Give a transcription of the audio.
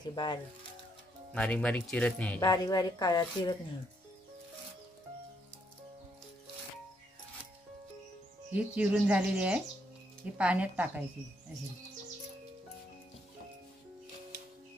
बारीक बारीक बारीक चिरत नाही. बारीक बारीक काळा चिरत नाही. ही चिरून झालेली आहे, ही पाण्यात टाकायची अशी.